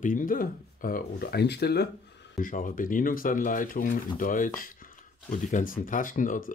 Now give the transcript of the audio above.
Verbinden oder einstellen. Das ist auch eine Bedienungsanleitung in Deutsch, wo die ganzen Tasten.